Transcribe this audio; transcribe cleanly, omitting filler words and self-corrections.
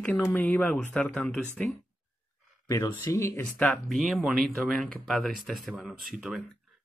Que no me iba a gustar tanto este, pero sí está bien bonito. Vean qué padre está este baloncito, ven.